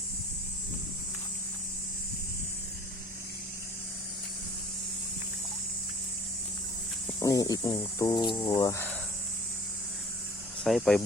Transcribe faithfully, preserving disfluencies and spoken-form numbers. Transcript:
นี่อีกหนึ่งตัว ไซส์ไป